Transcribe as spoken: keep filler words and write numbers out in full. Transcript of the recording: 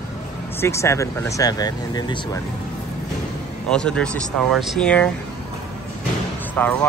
six, seven pala, seven. And then this one. Also, there's a Star Wars here. Star Wars.